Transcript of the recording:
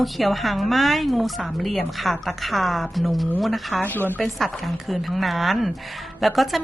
เขียวหางไหม้งูสามเหลี่ยมค่ะ ตะขาบหนูนะคะล้วนเป็นสัตว์กลางคืนทั้งนั้น แล้วก็จะ